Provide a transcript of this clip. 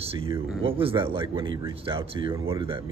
What was that like when he reached out to you, and what did that mean?